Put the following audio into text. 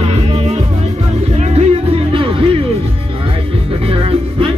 Do you think no heels? All right, Mr. Terrence.